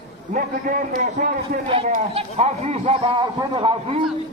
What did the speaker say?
Lucky draw, ko kwah u thied ya ka housie, sñiawbha u thied ya ka housie.